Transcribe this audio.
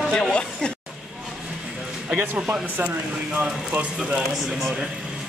Yeah, what? I guess we're putting the centering ring on close to the end of the motor.